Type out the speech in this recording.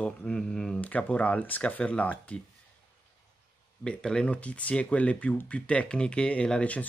Caporal Scaferlati. Beh, per le notizie, quelle più tecniche e la recensione.